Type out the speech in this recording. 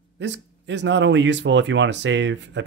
This is not only useful if you want to save a